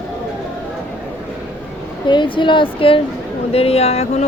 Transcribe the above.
এই ছিল আজকের ওদের ইয়া। এখনও।